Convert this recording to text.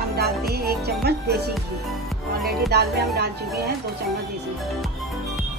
हम डालते हैं 1 चम्मच देसी घी। ऑलरेडी दाल में हम डाल चुके हैं 2 चम्मच देसी घी।